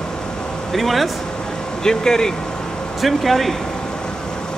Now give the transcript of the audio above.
Anyone else? Jim Carrey. Jim Carrey.